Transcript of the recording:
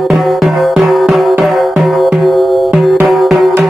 (no speech)